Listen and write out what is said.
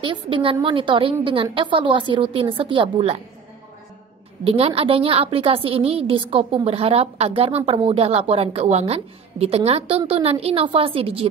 Dengan monitoring dengan evaluasi rutin setiap bulan. Dengan adanya aplikasi ini, Diskopum berharap agar mempermudah laporan keuangan di tengah tuntunan inovasi digital.